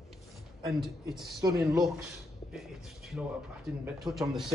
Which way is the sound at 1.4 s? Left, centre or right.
Centre.